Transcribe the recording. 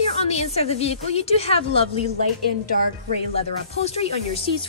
Here on the inside of the vehicle, you do have lovely light and dark gray leather upholstery on your seats.